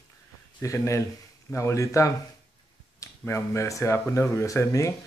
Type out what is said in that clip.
Dije, Nel, mi abuelita se va a poner orgullosa de mí.